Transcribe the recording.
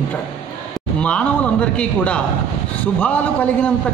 ఉంటాడు. మానవులందరికీ కూడా శుభాలు కలిగినంత.